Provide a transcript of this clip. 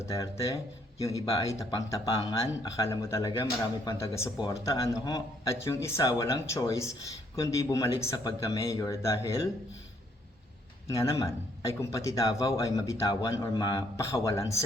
Duterte. Yung iba ay tapang-tapangan, akala mo talaga marami pang taga-suporta, ano ho? At yung isa walang choice kundi bumalik sa pagka-mayor dahil nga naman ay kung pati Davao ay mabitawan or mapakawalan sa